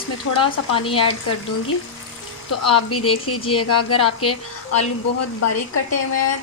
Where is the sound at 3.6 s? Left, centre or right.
Left.